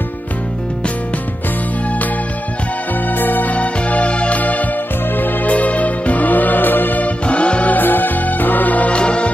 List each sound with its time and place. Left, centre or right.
3.1 s music: left
3.5 s music: left
5.1 s music: left
5.5 s music: left
7.2 s music: left
7.7 s music: left
8.9 s music: left